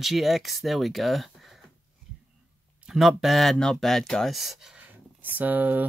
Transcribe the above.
GX, there we go. Not bad, not bad, guys. So.